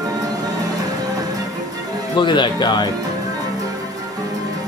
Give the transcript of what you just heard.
Look at that guy.